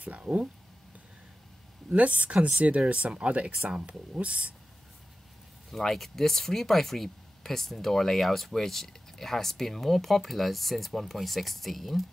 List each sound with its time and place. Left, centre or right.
0.0 s speech: right
2.0 s speech: right
5.7 s speech: centre